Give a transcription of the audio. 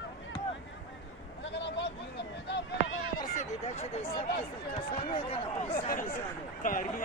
څه دی دا چې د حساب قسم کسان وي که نه، په حساب حساب.